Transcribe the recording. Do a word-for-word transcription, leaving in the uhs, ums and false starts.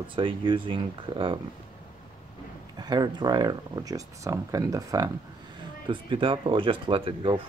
Let's say using um, a hair dryer or just some kind of fan to speed up, or just let it go.